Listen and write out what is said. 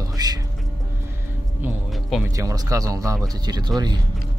Вообще. Ну, я помните, я вам рассказывал, да, об этой территории.